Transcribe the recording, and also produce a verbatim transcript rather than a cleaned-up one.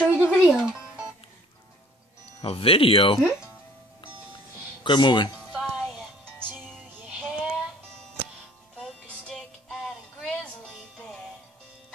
Show you the video. A video? Hmm? Quit moving. Fire to your hair, poke a stick at a grizzly bear.